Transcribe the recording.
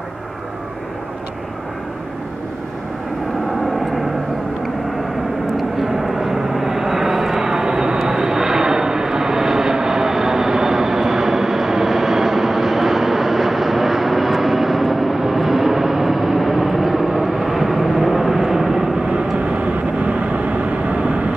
(no speech)